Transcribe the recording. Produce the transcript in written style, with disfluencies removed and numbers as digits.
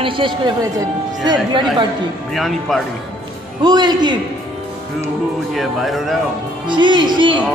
শেষ করে ফেলেছে। Biryani party. Biryani party. Who will give? Who will give? I don't know. She.